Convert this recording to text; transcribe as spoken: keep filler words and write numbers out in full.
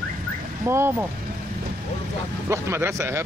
ماما. رحت مدرسه ايهاب؟